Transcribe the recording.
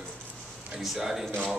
Like you said, I didn't know.